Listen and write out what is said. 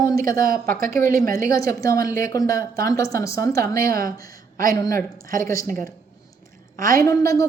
ఉంది కదా, పక్కకి వెళ్ళి మెల్లిగా చెప్దామని లేకుండా దాంట్లో తన సొంత అన్నయ్య ఆయన ఉన్నాడు, హరికృష్ణ గారు. ఆయన ఉండగా.